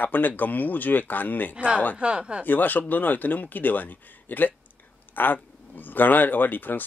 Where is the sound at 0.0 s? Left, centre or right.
Left.